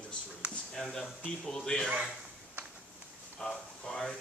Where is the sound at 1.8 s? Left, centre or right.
Centre.